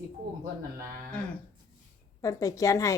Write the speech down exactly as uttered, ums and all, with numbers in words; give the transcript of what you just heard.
ที่ภูมิเพิ่นนั่นล่ะ อืม เพิ่นไปเขียนให้